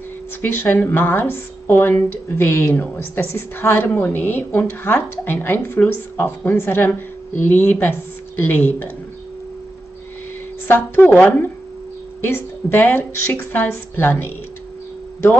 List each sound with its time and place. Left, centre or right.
0.4 s speech: left
11.1 s a woman's voice: left